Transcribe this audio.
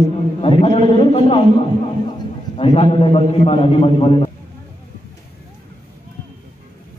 ᱟᱹᱰᱤ ᱡᱟᱹᱨᱩᱲ ᱠᱷᱟᱛᱨᱟ ᱦᱩᱭᱩᱜᱼᱟ᱾ ᱮᱱᱠᱷᱟᱱ ᱱᱚᱰᱮ ᱜᱳᱞᱠᱤᱯᱟᱨ ᱟᱹᱰᱤ ᱢᱚᱡᱽ ᱵᱚᱞ᱾